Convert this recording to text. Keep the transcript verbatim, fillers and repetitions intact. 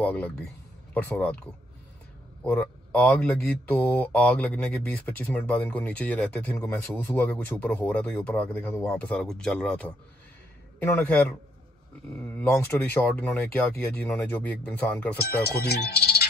आग लग गई परसों रात को। और आग लगी तो आग लगने के बीस पच्चीस मिनट बाद इनको नीचे ये रहते थे, इनको महसूस हुआ कि कुछ ऊपर हो रहा है, तो ये ऊपर आके देखा तो वहाँ पे सारा कुछ जल रहा था। इन्होंने खैर long story short इन्होंने क्या किया जी, इन्होंने जो भी एक इंसान कर सकता है खुद ही।